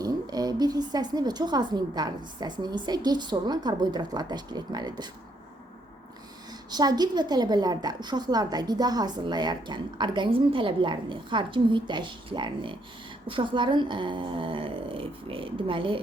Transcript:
Bir hissəsini və çox az miqdarı hissəsini isə gec sorulan karbohidratlar təşkil etməlidir. Şagird və tələbələrdə, uşaqlarda qida hazırlayarkən orqanizmin tələblərini, xarici mühit dəyişikliklərini, uşaqların deməli.